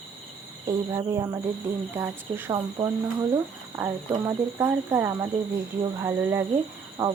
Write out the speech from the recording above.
এইভাবে আমাদের দিনটা আজকে সম্পন্ন হলো। আর তোমাদের কার কার আমাদের ভিডিও ভালো লাগে?